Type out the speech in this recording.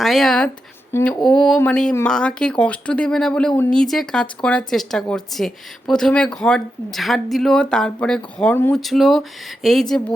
আয়াত ও মানে মাকে কষ্ট দেবে না বলে ও নিজে কাজ করার চেষ্টা করছে। প্রথমে ঘর ঝাড় দিল, তারপরে ঘর মুছলো। এই যে।